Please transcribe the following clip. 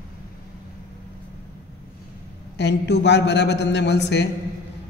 N2 બાર બરાબર તમને મળશે.